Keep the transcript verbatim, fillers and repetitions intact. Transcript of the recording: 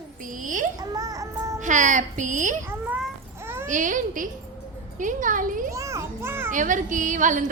Happy. ఏంటి, ఏం కావాలి ఎవరికి? వాళ్ళని.